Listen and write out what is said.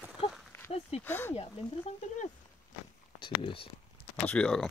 Den sykkelen er jævlig interessant, tydeligvis. Tydeligvis. Han skulle jage han.